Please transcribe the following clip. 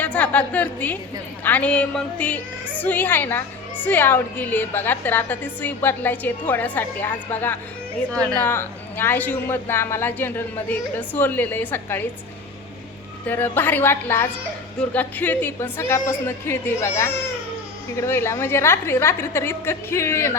त्याच हातात धरती आणि मग ती सुई आहे ना, सुई आवड गेली आहे बघा. तर आता ती सुई बदलायची आहे थोड्यासाठी. आज बघा इथून ICU मधनं आम्हाला जनरलमध्ये इकडं सोडलेलं आहे सकाळीच. तर भारी वाटलं आज. दुर्गा खेळती पण सकाळपासून खेळती बघा तिकडे वैला, म्हणजे रात्री रात्री तर इतकं खेळली ना.